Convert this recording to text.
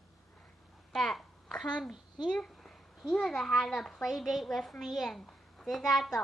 That come here. He would have had a play date with me and sit at the